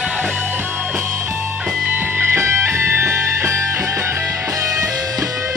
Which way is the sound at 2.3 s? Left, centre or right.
Right.